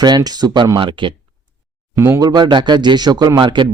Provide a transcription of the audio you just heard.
Friend super market. মঙ্গলবার ঢাকায় যে সকল মার্কেট।